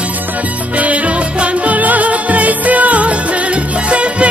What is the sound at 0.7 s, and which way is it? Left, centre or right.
Music, right.